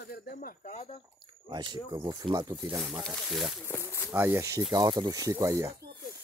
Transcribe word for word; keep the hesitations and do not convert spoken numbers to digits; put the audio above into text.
Aí, Chico, eu vou filmar tu tirando a macaxeira. Aí, a Chica, a horta do Chico aí, ó.